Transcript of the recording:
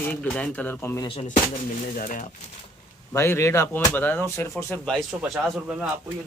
एक design colour combination इसके अंदर मिलने जा रहे हैं आपको। भाई रेट आपको मैं बता देता हूँ, सिर्फ और सिर्फ 2250 रुपये में आपको ये।